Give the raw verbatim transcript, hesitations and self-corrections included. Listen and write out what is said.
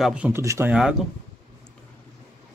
Cabos são tudo estanhados.